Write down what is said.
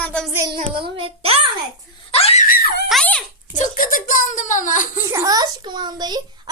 Kumandamızı eline alalım ve devam et. Hayır. Çok gıdıklandım ama. Al şu kumandayı.